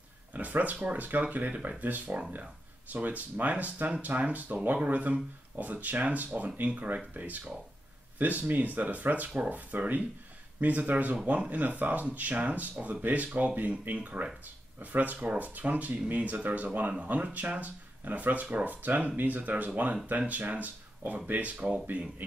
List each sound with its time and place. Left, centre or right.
0.3 s speech: right
8.2 s speech: right